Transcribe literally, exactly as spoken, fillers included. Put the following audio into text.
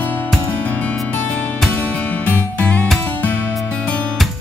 (no speech)